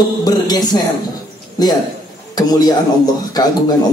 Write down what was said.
Bergeser. Lihat kemuliaan Allah, keagungan Allah.